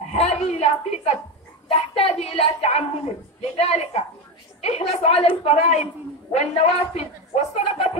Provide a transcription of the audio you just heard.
هذه الحقيقة تحتاج إلى تأمل، لذلك احرص على الفرائض والنوافل والصدقة.